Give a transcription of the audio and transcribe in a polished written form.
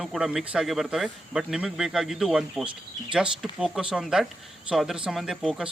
ಕೂಡ ಮಿಕ್ಸ್ ಆಗಿ ಬರ್ತವೆ. ಬಟ್ ನಿಮಗೆ ಬೇಕಾಗಿದ್ದು ಒಂದು post, just focus on that. So ಅದ್ರ ಸಂಬಂಧ ಫೋಕಸ್.